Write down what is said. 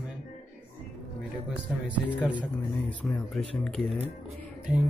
मेरे को इसका मैसेज कर सकते। मैंने इसमें ऑपरेशन किया है। Thank.